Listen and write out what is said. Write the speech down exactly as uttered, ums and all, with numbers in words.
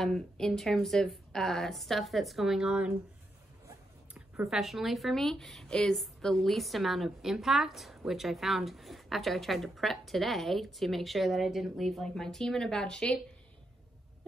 Um, in terms of uh, stuff that's going on professionally for me is the least amount of impact, which I found after I tried to prep today to make sure that I didn't leave like my team in a bad shape.